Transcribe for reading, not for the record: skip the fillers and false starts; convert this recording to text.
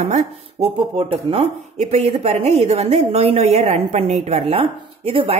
நம்ம உப்பு போட்டுக்கணும். இப்போ இது பாருங்க, இது வந்து நொய் நொய்யா ரன் பண்ணிட்டு வரலாம். இது.